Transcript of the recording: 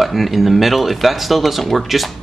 Button in the middle. If that still doesn't work, just